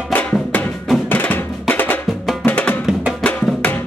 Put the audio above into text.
(no speech)